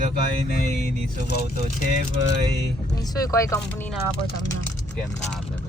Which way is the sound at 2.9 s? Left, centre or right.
Centre.